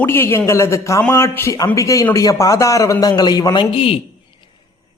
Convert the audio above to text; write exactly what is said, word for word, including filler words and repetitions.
கூடிய எங்களது காமாட்சி அம்பிகையினுடைய பாதார வந்தங்களை வணங்கி.